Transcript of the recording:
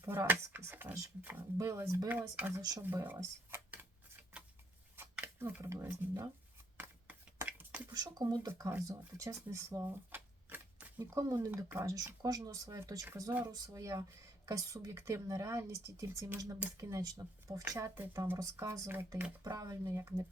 Поразки, скажімо так. Билась, билась, а за що билась? Ну, приблизно, да? Типу, що кому доказувати, чесне слово. Нікому не докажеш. У кожного своя точка зору, своя якась суб'єктивна реальність, і тільці можна безкінечно повчати, там, розказувати, як правильно, як.